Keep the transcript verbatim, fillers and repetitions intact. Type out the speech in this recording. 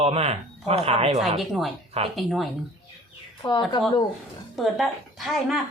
อมามาขายบ่ ใส่ ครับ เด็กหน่อย ครับ เด็กน้อยๆหนึง พ่อกับลูก เปิดละพ่ายมาก